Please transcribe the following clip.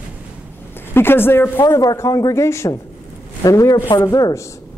Because they are part of our congregation, and we are part of theirs.